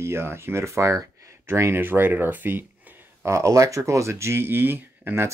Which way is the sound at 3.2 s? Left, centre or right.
Right.